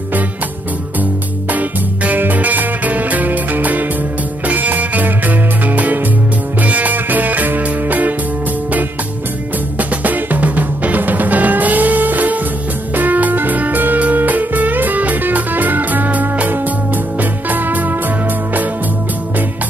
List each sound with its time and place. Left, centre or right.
1.5 s music: right
9.8 s music: right